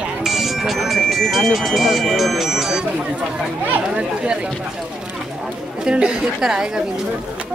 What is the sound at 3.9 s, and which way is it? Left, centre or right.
Speech, centre.